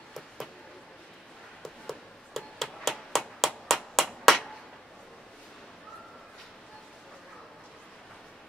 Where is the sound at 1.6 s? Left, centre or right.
Centre.